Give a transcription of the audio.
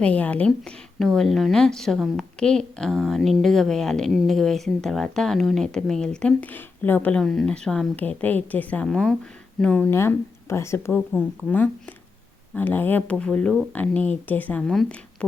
వేయాలి. నువ్వుల నూనె సగంకి నిండుగా వేయాలి. నిండుగా వేసిన తర్వాత ఆ నూనె అయితే మిగిలితే లోపల ఉన్న స్వామికి అయితే ఇచ్చేసాము. నూనె, పసుపు, కుంకుమ, అలాగే పువ్వులు అన్నీ ఇచ్చేసాము.